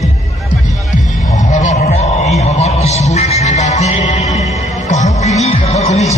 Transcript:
Haba haba, ei haba isbu isbu date. Kaham kiri, kaham kiri.